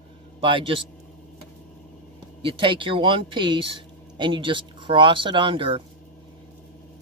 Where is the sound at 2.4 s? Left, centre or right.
Centre.